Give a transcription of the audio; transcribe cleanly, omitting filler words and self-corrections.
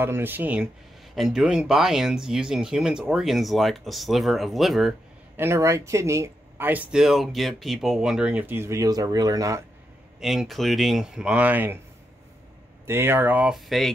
A machine and doing buy-ins using humans' organs like a sliver of liver and a right kidney, I still get people wondering if these videos are real or not, including mine. They are all fake.